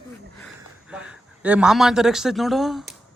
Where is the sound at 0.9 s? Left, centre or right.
Centre.